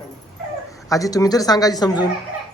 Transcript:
आजी, तुम्ही तरी सांगा आजी समजून.